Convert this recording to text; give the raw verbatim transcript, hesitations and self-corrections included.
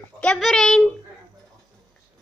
Ik heb er één.